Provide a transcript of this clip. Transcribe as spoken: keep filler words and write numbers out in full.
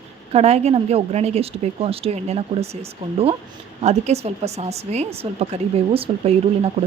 ಕಡಾಯಿಗೆ ನಮಗೆ ಒಗ್ಗರಣೆಗೆ ಎಷ್ಟು ಬೇಕೋ ಅಷ್ಟು ಎಣ್ಣೆನ ಕೂಡ ಸೇರಿಸ್ಕೊಂಡು ಅದಕ್ಕೆ ಸ್ವಲ್ಪ ಸಾಸಿವೆ, ಸ್ವಲ್ಪ ಕರಿಬೇವು, ಸ್ವಲ್ಪ ಈರುಳ್ಳಿನ ಕೂಡ.